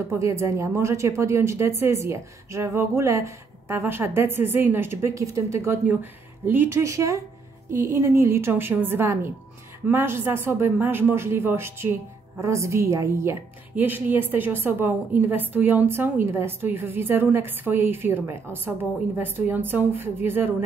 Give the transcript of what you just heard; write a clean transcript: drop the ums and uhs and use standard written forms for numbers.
Powiedzenia. Możecie podjąć decyzję, że w ogóle ta wasza decyzyjność, byki, w tym tygodniu liczy się i inni liczą się z wami. Masz zasoby, masz możliwości, rozwijaj je. Jeśli jesteś osobą inwestującą, inwestuj w wizerunek swojej firmy. Osobą inwestującą w wizerunek